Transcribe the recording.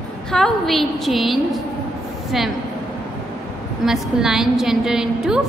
How we change masculine gender into